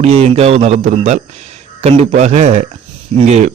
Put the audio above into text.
எங்காவது நடந்திருந்தால் கண்டிப்பாக இங்கே.